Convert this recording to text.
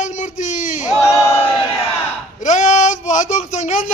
मूर्ती, रयत वाहतूक संघटना.